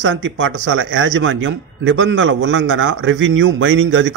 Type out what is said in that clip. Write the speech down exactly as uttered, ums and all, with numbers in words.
శాంతి పాఠశాల యాజమాన్యం నిబంధనల ఉల్లంఘన, రెవెన్యూ, మైనింగ్ అధికారులు.